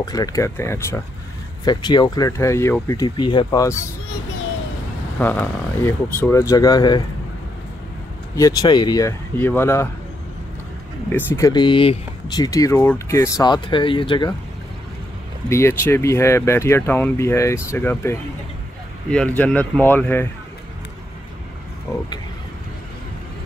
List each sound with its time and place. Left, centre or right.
0.0 s speech: centre
5.2 s speech: centre
8.4 s speech: centre
11.1 s speech: centre
15.5 s speech: centre
21.9 s speech: centre